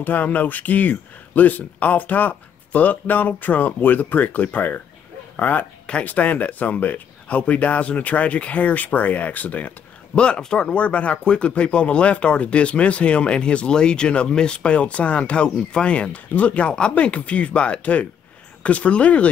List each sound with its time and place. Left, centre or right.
0.0 s speech: left